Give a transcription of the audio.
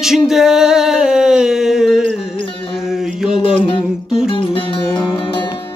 İçinde yalan durur mu?